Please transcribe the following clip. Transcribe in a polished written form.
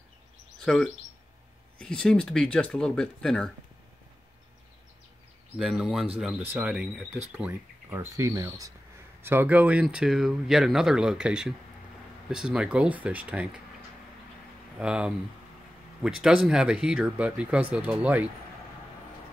So he seems to be just a little bit thinner than the ones that I'm deciding at this point are females. So I'll go into yet another location. This is my goldfish tank, which doesn't have a heater, but because of the light,